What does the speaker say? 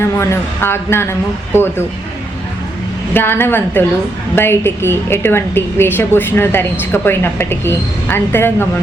అజ్ఞానము పోదు. జ్ఞానవంతులు బయటికి ఎటువంటి వేషభూషణలు ధరించకపోయినప్పటికీ అంతరంగము.